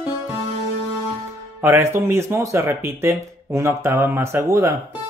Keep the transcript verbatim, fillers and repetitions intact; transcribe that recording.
Ahora esto mismo se repite una octava más aguda.